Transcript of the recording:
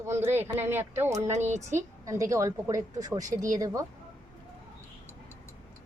বন্ধুরা, এখানে আমি একটা ওড়না নিয়েছি, এখান থেকে অল্প করে একটু সর্ষে দিয়ে দেব।